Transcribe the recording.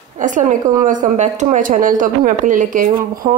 अस्सलाम वालेकुम, welcome back to my channel. तो अभी मैं आपके लिए लेके आई हूँ बहुत।